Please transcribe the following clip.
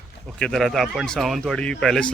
Okay, तर आता आपण सावंतवाडी पॅलेस.